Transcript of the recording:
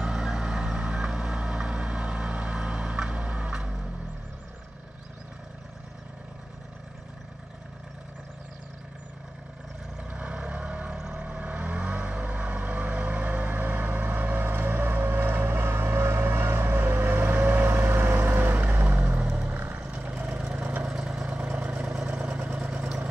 (no speech)